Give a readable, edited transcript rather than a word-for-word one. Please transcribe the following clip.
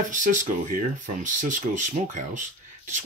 Cisco here from Cisco Smokehouse. Just